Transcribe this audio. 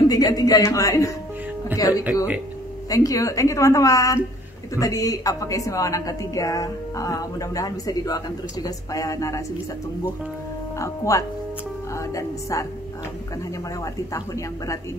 Tiga-tiga yang lain. Oke, Abiku. Thank you, thank you teman-teman. Itu tadi apa keistimewaan angka 3. Mudah-mudahan bisa didoakan terus juga supaya Narasi bisa tumbuh kuat dan besar, bukan hanya melewati tahun yang berat ini.